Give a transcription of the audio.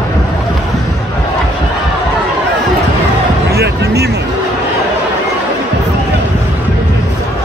Блять, не мимо.